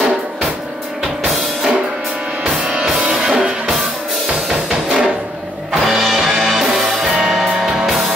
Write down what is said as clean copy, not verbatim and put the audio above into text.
(no speech)